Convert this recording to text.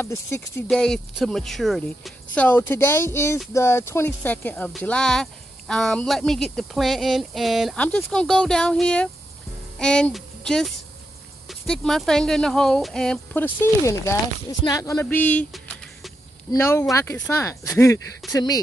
The 60 days to maturity. So today is the 22nd of July. Let me get the planting, and I'm just gonna go down here and just stick my finger in the hole and put a seed in it, guys. It's not gonna be no rocket science to me.